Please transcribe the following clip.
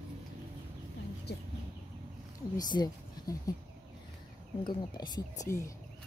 Pancet. Yuzu. Engko ngepek siji.